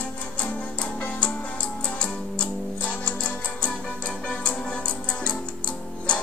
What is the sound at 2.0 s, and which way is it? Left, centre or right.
Music, left.